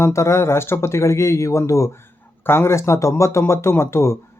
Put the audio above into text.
ನಂತರ ರಾಷ್ಟ್ರಪತಿಗಳಿಗೆ ಈ ಒಂದು ಕಾಂಗ್ರೆಸ್ನ 99 ಮತ್ತು.